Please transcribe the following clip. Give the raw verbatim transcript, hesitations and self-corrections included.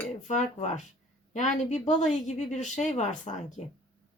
Fark var. Yani bir balayı gibi bir şey var sanki.